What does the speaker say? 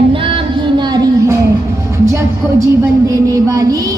नाम ही नारी है, जग को जीवन देने वाली।